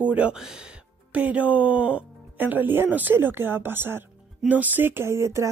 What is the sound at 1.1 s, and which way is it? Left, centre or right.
Speech, centre.